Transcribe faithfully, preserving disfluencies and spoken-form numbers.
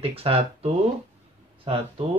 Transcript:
Satu, satu.